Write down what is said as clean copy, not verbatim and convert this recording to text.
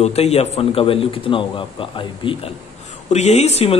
होते ही F1 का value कितना होगा आपका IBL। और यही सिमिलर।